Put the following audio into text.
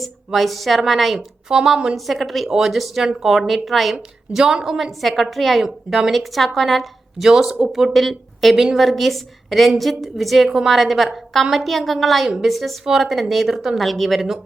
Vice ചെയർമാനായും FOMAA മുൻ secretary ഓജസ് John കോർഡിനേറ്ററായും John Oommen സെക്രട്ടറിയായും Dominic ചാക്കോനാൽ, Jose ഉപ്പൂട്ടിൽ, Ebin Varghese, Ranjith Vijayakumar എന്നിവർ committee അംഗങ്ങളായും business ഫോറത്തിന് നേതൃത്വം നൽകി വരുന്നു.